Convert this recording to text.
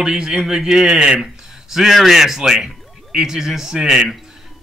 In the game. Seriously, it is insane.